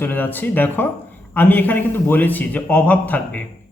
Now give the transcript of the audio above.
চলে যাচ্ছি। দেখো, আমি এখানে কিন্তু বলেছি যে অভাব থাকবে।